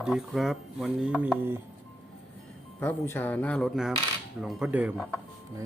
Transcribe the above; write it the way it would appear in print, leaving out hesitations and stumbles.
ดีครับ วันนี้มี พระบูชาหน้ารถนะครับ หลวงพ่อเดิม